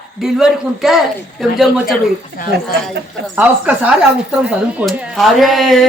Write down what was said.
డెలివరీకి ఉంటే ఎంజం వచ్చి. ఆ ఒక్కసారి ఆ ఉత్తరం చదువుకోండి. అరే.